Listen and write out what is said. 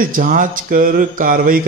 जांच कर कार्रवाई।